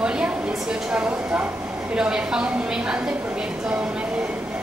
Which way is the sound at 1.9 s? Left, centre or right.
Centre.